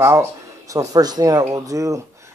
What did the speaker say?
Out. So first thing that we'll do